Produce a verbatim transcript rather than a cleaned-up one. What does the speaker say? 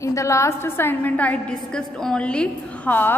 In the last assignment I discussed only half.